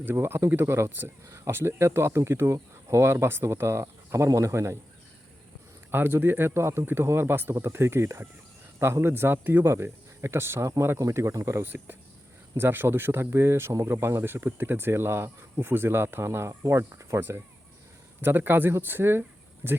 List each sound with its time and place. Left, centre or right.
0.0 s speech: right
5.9 s speech: right